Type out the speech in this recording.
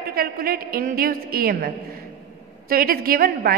To calculate induced EMF. So it is given by